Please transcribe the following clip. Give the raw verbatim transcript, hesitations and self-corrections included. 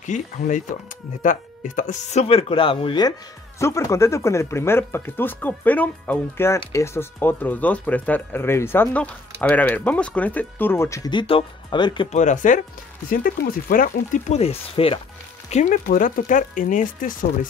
Aquí, a un ladito, neta, está súper curada, muy bien. Súper contento con el primer paquetusco, pero aún quedan estos otros dos por estar revisando. A ver, a ver, vamos con este turbo chiquitito, a ver qué podrá hacer. Se siente como si fuera un tipo de esfera. ¿Qué me podrá tocar en este sobrecito?